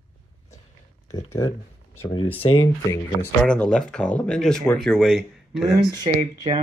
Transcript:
Good, good. So we're gonna do the same thing. You're gonna start on the left column and just work your way to Moon-shaped.